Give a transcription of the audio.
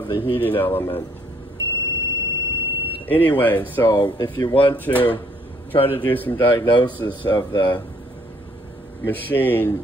The heating element. Anyway, so if you want to try to do some diagnosis of the machine,